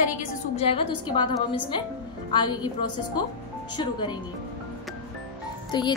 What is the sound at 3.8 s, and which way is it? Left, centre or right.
Speech, centre.